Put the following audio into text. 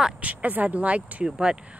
Much as I'd like to, but